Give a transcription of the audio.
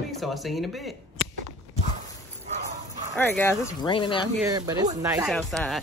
So I'll see you in a bit. All right, guys, it's raining out here, but it's nice outside.